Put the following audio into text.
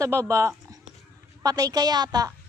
Sa baba. Patay ka yata.